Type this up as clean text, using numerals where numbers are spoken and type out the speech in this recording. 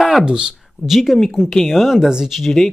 Diga-me com quem andas e te direi